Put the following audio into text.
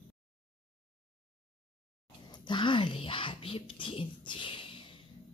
تعالي يا حبيبتي انتي.